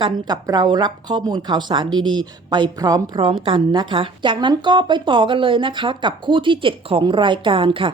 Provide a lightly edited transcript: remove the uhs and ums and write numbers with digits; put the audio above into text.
กันกับเรารับข้อมูลข่าวสารดีๆ ไปพร้อมๆกันนะคะ จากนั้นก็ไปต่อกันเลยนะคะกับคู่ที่ 7 ของรายการค่ะ